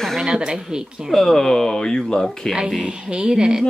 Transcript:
Right now that I hate candy. Oh, you love candy. I hate it.